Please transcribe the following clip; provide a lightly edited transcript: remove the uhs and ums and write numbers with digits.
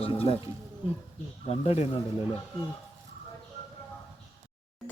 അല്ലേ? രണ്ടടി തന്നെ ഉണ്ടല്ലോ അല്ലേ?